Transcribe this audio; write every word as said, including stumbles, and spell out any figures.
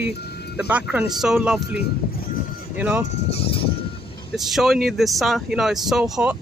The background is so lovely, you know. Just showing you the sun, you know, it's so hot.